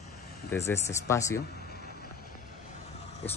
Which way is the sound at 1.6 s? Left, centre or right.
Left.